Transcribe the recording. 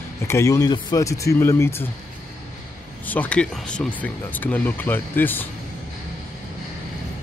Okay, you'll need a 32mm socket, something that's going to look like this.